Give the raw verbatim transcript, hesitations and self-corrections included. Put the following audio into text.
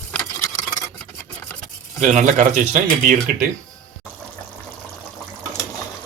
இதை நல்லா கரைச்சி வச்சிட்டேன். இது இப்படி இருக்கட்டு.